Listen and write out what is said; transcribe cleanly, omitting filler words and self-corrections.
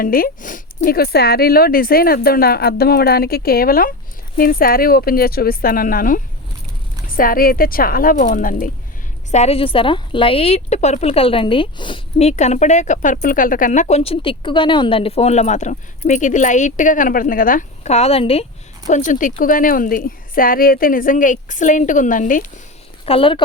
అండి. మీకు శారీలో డిజైన్ అర్థం అవ్వడానికి కేవలం నేను శారీ ఓపెన్ చేసి చూపిస్తానన్నాను. శారీ అయితే చాలా బాగుందండి. శారీ చూసారా? Light purple colour అండి. మీకు కనపడే పర్పుల్ కలర్ కన్నా కొంచెం తిక్కుగానే ఉందండి ఫోన్లో మాత్రం. మీకు ఇది లైట్గా కనపడుతుంది కదా, కాదండి, కొంచెం తిక్కుగానే ఉంది. శారీ అయితే నిజంగా ఎక్సలెంట్గా ఉందండి కలర్.